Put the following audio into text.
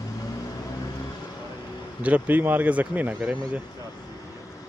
झड़प्पी मार के ज़ख्मी ना करे मुझे।